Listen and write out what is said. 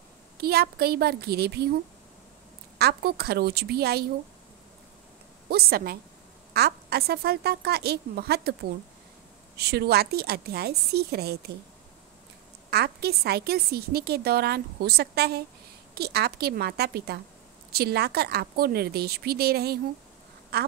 कि आप कई बार गिरे भी हों, आपको खरोंच भी आई हो। उस समय आप असफलता का एक महत्वपूर्ण शुरुआती अध्याय सीख रहे थे। आपके साइकिल सीखने के दौरान हो सकता है कि आपके माता-पिता चिल्लाकर आपको निर्देश भी दे रहे हों। आप।